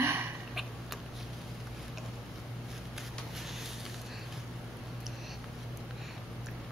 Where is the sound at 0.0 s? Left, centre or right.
Right.